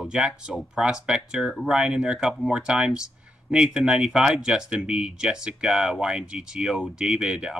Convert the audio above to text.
Jack, Soul Prospector, Ryan in there a couple more times, Nathan 95, Justin B, Jessica, YMGTO, David,